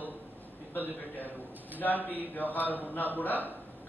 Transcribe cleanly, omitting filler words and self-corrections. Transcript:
ఇబ్బంది పెట్టారు. ఇలాంటి వ్యవహారం ఉన్నా కూడా.